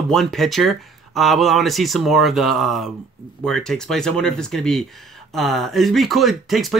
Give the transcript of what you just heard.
One picture. Well, I want to see some more of the where it takes place. I wonder if it's going to be. It'd be cool. It takes place.